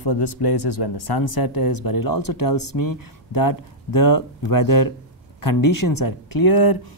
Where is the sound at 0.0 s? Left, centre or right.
Left.